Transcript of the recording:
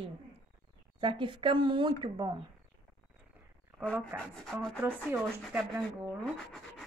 Isso aqui fica muito bom. Vou colocar esse pão eu trouxe hoje de Quebrangulo.